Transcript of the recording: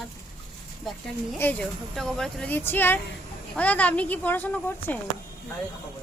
ব্যাগটা নিয়ে। এই যে হুকটা গোবরে তুলে দিচ্ছি। আর ও দাদা, আপনি কি পড়াশোনা করছেন?